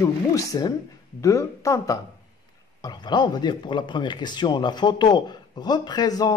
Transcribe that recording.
Moussen de Tantan. Alors voilà, on va dire pour la première question, la photo représente.